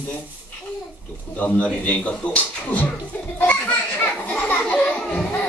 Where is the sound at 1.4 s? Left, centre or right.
Left.